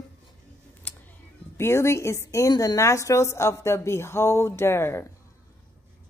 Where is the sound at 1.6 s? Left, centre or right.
Left.